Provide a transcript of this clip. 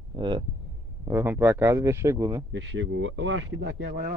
É. Agora vamos pra casa e ver se chegou, né? Chegou. Eu acho que daqui agora ela.